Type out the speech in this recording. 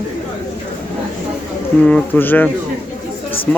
Ну, от уже.